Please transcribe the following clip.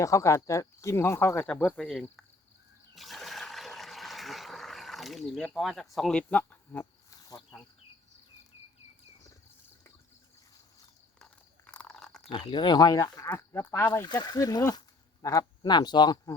ดี๋ยวเขาก็จะกินของเขาก็จะเบิดไปเอง อันนี้เหลือประมาณสัก2 ลิตรเนาะนะครับขอดถัง อ่ะเหลือไอ้ห้อยละอ่ะเดี๋ยวปลาไปอีกจะขึ้นมือนะครับน้ำซอง